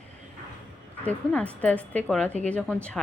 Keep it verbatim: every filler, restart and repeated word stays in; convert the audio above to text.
দেখুন, আস্তে আস্তে কড়া থেকে যখন ছাড়।